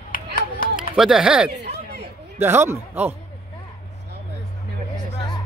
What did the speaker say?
For the head. The helmet. Oh.